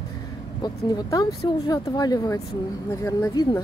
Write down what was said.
Вот у него там все уже отваливается, наверное, видно.